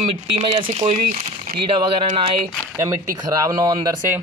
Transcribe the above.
मिट्टी में जैसे कोई भी कीड़ा वगैरह ना आए या मिट्टी ख़राब ना हो अंदर से।